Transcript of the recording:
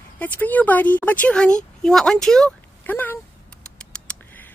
That's for you, buddy. How about you, honey? You want one too? Come on.